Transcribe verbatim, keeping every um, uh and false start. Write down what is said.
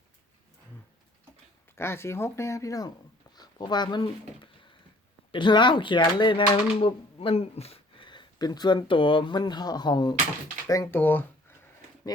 กาสีหกเนี่ยพี่น้อง เพราะว่ามัน เป็นล้าวแขนเลยนะ มันบ่มัน เป็นส่วนตัวมันห้องแต่งตัว